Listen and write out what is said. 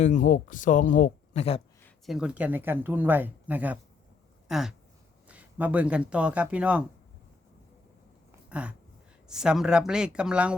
1626 นะครับเซียนขอนแก่นในกันทุนไว้นะครับ อ่ะ มาเบิ่งกันต่อครับพี่น้อง อ่ะ สำหรับเลขกำลัง